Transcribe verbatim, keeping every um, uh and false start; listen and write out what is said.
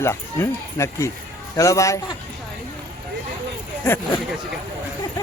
हं? नक्की. चला, बाय.